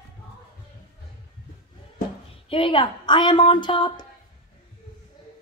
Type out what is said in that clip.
Here we go. I am on top.